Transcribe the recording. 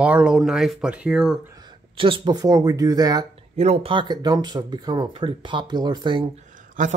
Barlow knife, but here, just before we do that, you know, pocket dumps have become a pretty popular thing. I thought